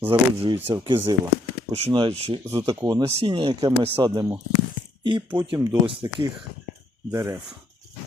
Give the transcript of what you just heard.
Зароджується в кизила, починаючи з такого насіння, яке ми садимо, і потім до ось таких дерев.